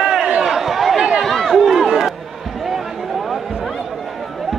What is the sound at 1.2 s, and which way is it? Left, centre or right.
Run, centre.